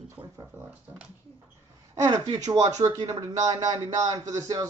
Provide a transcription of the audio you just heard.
25 for Lux, Duncan Keith. And a Future Watch rookie, number to 999 for the San Jose.